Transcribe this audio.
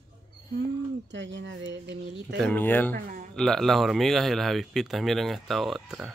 Está llena de mielita. De miel. Las hormigas y las avispitas. Miren esta otra.